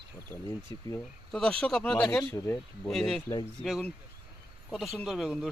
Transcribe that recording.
বর্তমানে ইনসিপিও। তো দর্শক আপনারা দেখেন এই যে বেগুন, কত সুন্দর বেগুন।